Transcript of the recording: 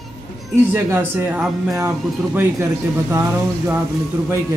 इस जगह से अब मैं आपको तुरपाई करके बता रहा हूँ जो आपने तुरपाई।